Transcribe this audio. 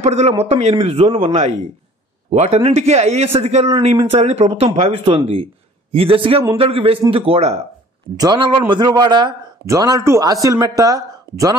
పరిధిలో మొత్తం 8 జోన్లు ఉన్నాయి. వాటన్నింటికీ ఐఏఎస్ అధికారులను నియమించాలని ప్రభుత్వం భావిస్తోంది. ఈ దశగా ముందడుగు వేసింది కూడా. Zonal 1 Madhurawada, zonal 2 Asilmetta, zonal